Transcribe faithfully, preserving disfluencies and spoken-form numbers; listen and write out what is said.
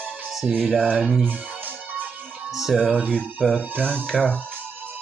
C'est l'ami, sœur du peuple inca.